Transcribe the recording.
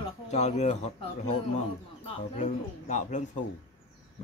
ចោលវារហូតហ្មងភ្លើងដកភ្លើងធូរ។